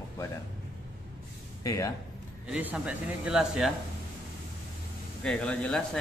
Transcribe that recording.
Badan. Oke ya. Jadi sampai sini jelas ya. Oke, kalau jelas saya